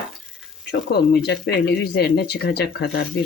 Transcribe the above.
Çok olmayacak. Böyle üzerine çıkacak kadar bir.